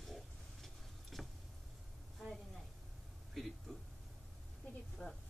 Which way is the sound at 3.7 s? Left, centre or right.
Centre.